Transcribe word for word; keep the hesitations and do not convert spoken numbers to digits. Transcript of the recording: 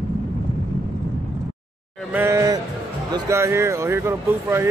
Here, man, just got here. Oh, here go the booth right here.